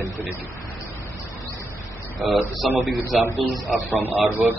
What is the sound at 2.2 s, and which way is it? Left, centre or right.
A man's voice, centre.